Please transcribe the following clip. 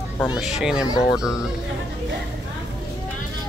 Or machine embroidered.